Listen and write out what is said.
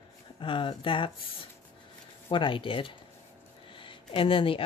That's what I did. And then the